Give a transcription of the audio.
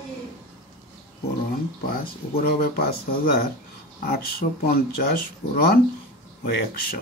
পূরণ 5, উপরে হবে 5850 পূরণ ওই 100।